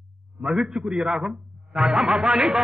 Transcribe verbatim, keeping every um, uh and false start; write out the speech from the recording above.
மகிழ்ச்சிக்குரிய ராகம்.